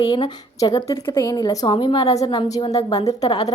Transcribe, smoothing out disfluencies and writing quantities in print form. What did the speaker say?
ಏನು ಜಗತ್ತಿನ್ಕಿಂತ ಏನಿಲ್ಲ. ಸ್ವಾಮಿ ಮಹಾರಾಜರು ನಮ್ಮ ಜೀವನ್ದಾಗ ಬಂದಿರ್ತಾರೆ. ಆದ್ರೆ.